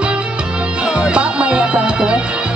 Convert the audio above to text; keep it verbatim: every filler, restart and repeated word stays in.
Pa maya pa tu.